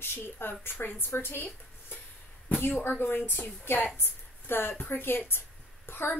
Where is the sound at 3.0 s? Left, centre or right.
Left.